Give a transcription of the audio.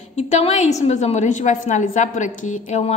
Então é isso, meus amores, a gente vai finalizar por aqui. É uma